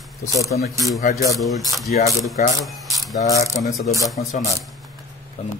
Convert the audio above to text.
Estou soltando aqui o radiador de água do carro da condensador do ar-condicionado, para não